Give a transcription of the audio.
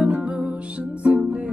Motion sickness.